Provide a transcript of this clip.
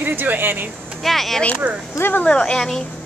You can do it, Annie. Yeah, Annie. Live a little, Annie.